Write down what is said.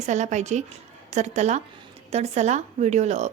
दिसायला पाहिजे. तर चला व्हिडिओला.